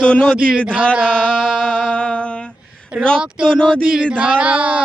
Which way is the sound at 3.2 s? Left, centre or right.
Centre.